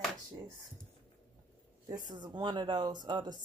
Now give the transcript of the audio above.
Lashes. This is one of those other